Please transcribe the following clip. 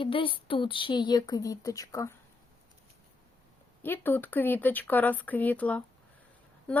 І десь тут ще є квіточка. І тут квіточка розквітла.